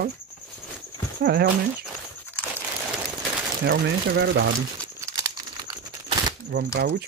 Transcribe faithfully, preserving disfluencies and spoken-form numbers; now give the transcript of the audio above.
É, realmente. Realmente é verdade. Vamos para a última.